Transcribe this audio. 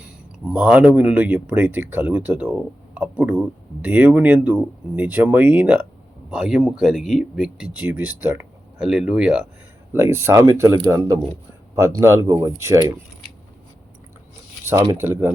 మానవునిలో ఎప్పుడైతే కలుగుతుందో అప్పుడు దేవుని యందు నిజమైన భయము కలిగి వ్యక్తి జీవిస్తాడు. హల్లెలూయా. అలాగే సామెతల గ్రంథము 14వ అధ్యాయం, సామెతల గ్రంథం.